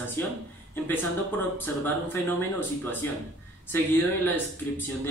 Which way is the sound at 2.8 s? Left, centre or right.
Centre.